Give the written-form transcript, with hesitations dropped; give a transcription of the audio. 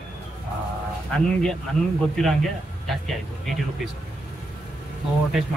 ನನಗೆ ಗೊತ್ತಿರೋ ಹಂಗೆ ಜಾಸ್ತಿ ಆಯಿತು 80 rupees. So taste.